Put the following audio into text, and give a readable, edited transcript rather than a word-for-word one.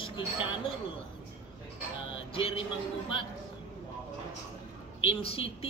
Channel, Jerry Mangubat, MCT.